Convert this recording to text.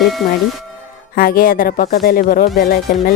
Click ಮಾಡಿ. ಹಾಗೆ ಅದರ ಪಕ್ಕದಲ್ಲಿ ಬರುವ ಬೆಲ್ ಐಕನ್ ಮೇಲೆ.